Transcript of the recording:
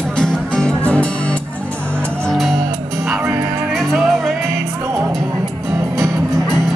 I ran into a rainstorm.